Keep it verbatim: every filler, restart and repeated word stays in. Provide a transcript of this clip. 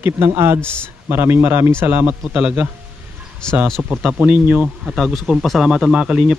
Skip ng ads. Maraming maraming salamat po talaga sa suporta po ninyo. At uh, gusto kong pasalamatan mga kalingap.